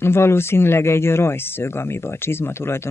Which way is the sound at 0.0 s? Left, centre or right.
Left.